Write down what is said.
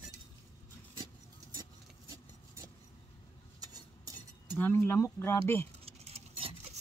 Daming lamok, grabe.